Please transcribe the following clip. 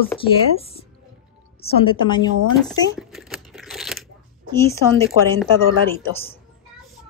Guess son de tamaño 11 y son de 40 dolaritos.